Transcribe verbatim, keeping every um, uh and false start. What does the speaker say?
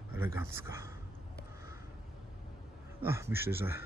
Elegancko. No, myślę, że